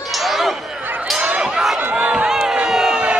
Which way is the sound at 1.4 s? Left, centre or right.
Centre.